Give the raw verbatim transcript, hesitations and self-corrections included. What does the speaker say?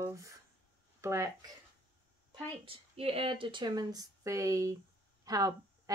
Black paint you add determines the how